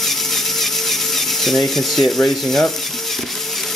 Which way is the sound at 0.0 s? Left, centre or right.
Centre.